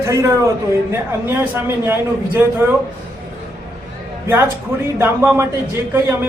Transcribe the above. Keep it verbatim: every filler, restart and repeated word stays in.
થઈ રહ્યો હતો એ અન્યાય સામે ન્યાયનો વિજય થયો. વ્યાજખોરી ડામવા માટે જે કંઈ અમે